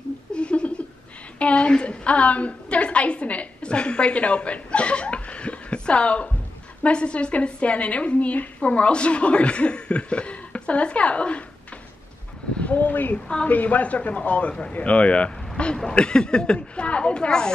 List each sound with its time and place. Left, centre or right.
0.3 s laughter: left
1.4 s a woman's voice: left
12.5 s a sound: left
13.3 s speech: left